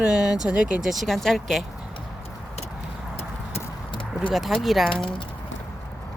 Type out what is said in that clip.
오늘은 저녁에 이제 시간 짧게 우리가 닭이랑.